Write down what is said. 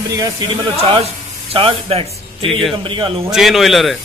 Company का CD मतलब charge डेक्स, ठीक है, ये कंपनी का लोगो है। चेन ऑयलर है।